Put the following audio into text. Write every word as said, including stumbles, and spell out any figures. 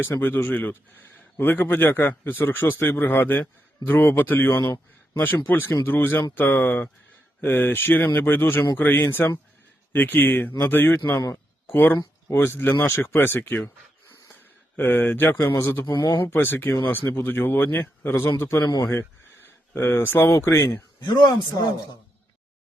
Небайдужий люд. Велика подяка від сорок шостої бригади другого батальйону, нашим польським друзям та е, щирим небайдужим українцям, які надають нам корм ось для наших песиків. Е, дякуємо за допомогу. Песики у нас не будуть голодні. Разом до перемоги. Е, слава Україні! Героям слава!